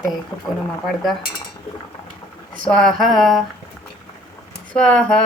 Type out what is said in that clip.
ಕುಕ್ಕು ನಮ್ಮ ಪಡ್ಗ. ಸ್ವಾಹ ಸ್ವಾಹ.